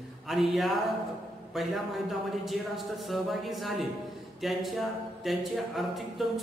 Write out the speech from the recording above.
आणि या पहिल्या महायुद्धामध्ये जे राष्ट्र सहभागी झाले त्यांचे आर्थिक तर.